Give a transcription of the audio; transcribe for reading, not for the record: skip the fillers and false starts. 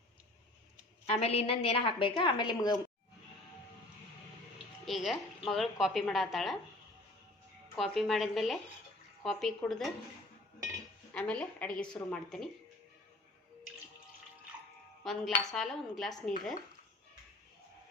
ಆಮೇಲೆ ಇನ್ನೊಂದು ಏನೋ ಹಾಕ್ಬೇಕಾ. ಆಮೇಲೆ ನಿಮ್ಗೆ ಈಗ ಮಗಳು ಕಾಪಿ ಮಾಡತ್ತಾಳ. ಕಾಪಿ ಮಾಡಿದ್ಮೇಲೆ ಕಾಪಿ ಕುಡ್ದು ಆಮೇಲೆ ಅಡುಗೆ ಶುರು ಮಾಡ್ತೀನಿ. ಒಂದು ಗ್ಲಾಸ್ ಹಾಲು, ಒಂದು ಗ್ಲಾಸ್ ನೀರು.